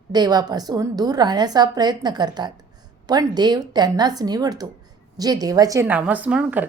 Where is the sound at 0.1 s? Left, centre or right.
Centre.